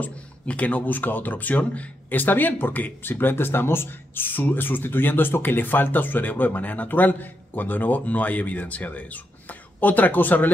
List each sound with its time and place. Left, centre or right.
0.0 s speech: left